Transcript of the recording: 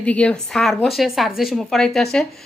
এদিকে স্যার বসে, স্যার যে সময় পড়াইতে আসে।